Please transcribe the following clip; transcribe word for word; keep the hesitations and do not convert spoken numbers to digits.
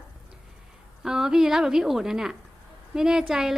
อ๋อพี่ยีราฟหรือพี่อูฐนะเนี่ย ไม่แน่ใจเลย